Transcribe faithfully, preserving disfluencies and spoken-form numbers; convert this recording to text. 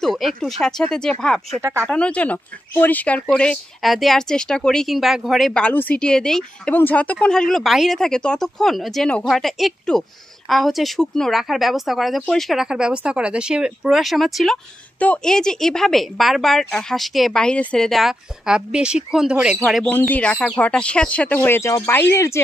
তো একটু স্যাঁতস্যাঁতে যে ভাব সেটা কাটানোর জন্য পরিষ্কার করে দেওয়ার চেষ্টা করি, কিংবা ঘরে বালু ছিটিয়ে দেই, এবং যতক্ষণ হাঁসগুলো বাইরে থাকে ততক্ষণ যেন ঘরটা একটু হচ্ছে শুকনো রাখার ব্যবস্থা করা যায়, পরিষ্কার রাখার ব্যবস্থা করা যায়, সে প্রয়াস আমার ছিল। তো এই যে এভাবে বারবার হাঁসকে বাইরে ছেড়ে দেওয়া, বেশিক্ষণ ধরে ঘরে বন্দি রাখা, ঘরটা স্যাঁতস্যাঁতে হয়ে যাওয়া, বাইরের যে